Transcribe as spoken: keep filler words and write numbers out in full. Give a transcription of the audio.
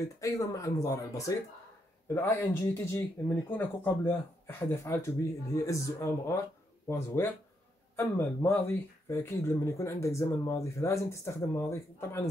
أيضا مع المضارع البسيط. ال ing تجي لما يكون اكو قبله أحد أفعال to be اللي هي is، am، are، was، were. اما الماضي فأكيد لما يكون عندك زمن ماضي فلازم تستخدم ماضي طبعا.